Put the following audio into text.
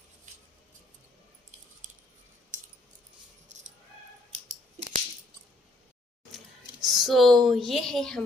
सो ये है।